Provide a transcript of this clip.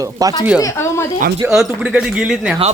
पाचवी अ. मध्ये. आमची अ तुकडी कधी गेलीच नाही हा.